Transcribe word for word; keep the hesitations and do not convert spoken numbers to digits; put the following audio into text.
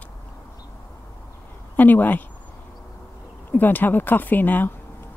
Anyway, I'm going to have a coffee now.